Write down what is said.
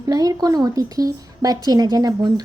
লয়ের কোনো অতিথি বা চেনা জানা বন্ধু।